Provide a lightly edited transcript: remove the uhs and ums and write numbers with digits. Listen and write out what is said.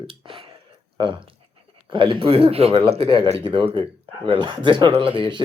ആ കലിപ്പ് തീർക്കുക, വെള്ളത്തിനെയാ കടിക്കുന്നത്. നോക്ക്, വെള്ളത്തിനോടുള്ള ദേഷ്യം.